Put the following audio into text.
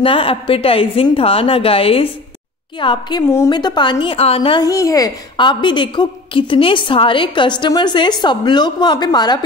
इतना एपेटाइजिंग था ना गाइस कि आपके मुंह में तो पानी आना ही है। आप भी देखो कितने सारे कस्टमर्स हैं, सब लोग वहाँ पे मारा।